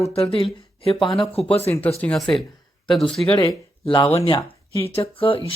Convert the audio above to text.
उत्तर देईल हे पाहणं खूपच इंटरेस्टिंग असेल. तर दुसरीकडे लावण्या ही चक्क.